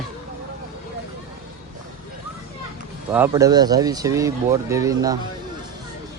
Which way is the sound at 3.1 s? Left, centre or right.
Centre.